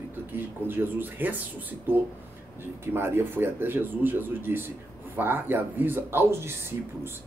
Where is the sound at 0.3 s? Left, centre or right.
Right.